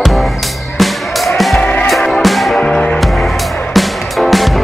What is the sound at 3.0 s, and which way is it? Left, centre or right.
Music, centre.